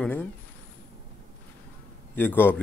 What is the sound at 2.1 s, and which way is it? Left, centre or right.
Speech, centre.